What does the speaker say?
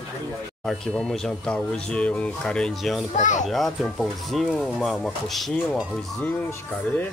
Aqui vamos jantar hoje um carê indiano para variar. Tem um pãozinho, uma coxinha, um arrozinho, uns carê.